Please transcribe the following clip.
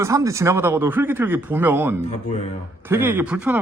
사람들이 지나가다가도 흘깃흘깃 보면 다 보여요. 되게 이게 불편할.